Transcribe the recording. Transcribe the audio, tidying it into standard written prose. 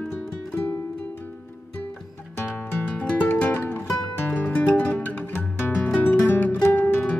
(no speech)